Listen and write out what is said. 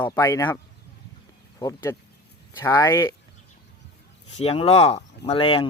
ต่อไปนะครับ ผมจะ ใช้ เสียงล่อแมลง